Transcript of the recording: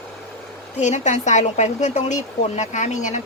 เทน้ำตาลทรายลงไปเพื่อนๆต้องรีบคนนะคะ ไม่งั้นน้ำ